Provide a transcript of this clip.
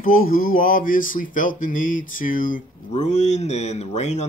People who obviously felt the need to ruin and rain on